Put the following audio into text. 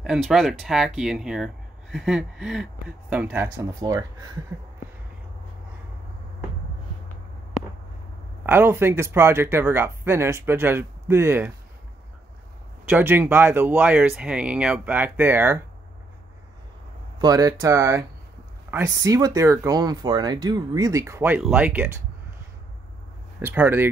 And it's rather tacky in here. Thumbtacks on the floor. I don't think this project ever got finished, but judging by the wires hanging out back there. But I see what they were going for, and I do really quite like it. As part of the